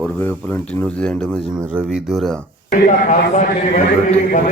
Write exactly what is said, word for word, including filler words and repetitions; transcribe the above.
और वे plenty New Zealand में जिसमें रवि दोरा।